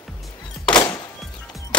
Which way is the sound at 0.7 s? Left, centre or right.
Left.